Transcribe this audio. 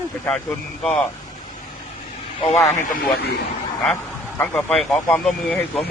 ประชาชนก็ว่าให้ตำรวจอีกนะครั้งต่อไปขอความร่วมมือให้สวม